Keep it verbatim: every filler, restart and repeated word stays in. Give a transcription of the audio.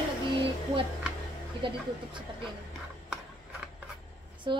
Lebih kuat jika ditutup seperti ini. So.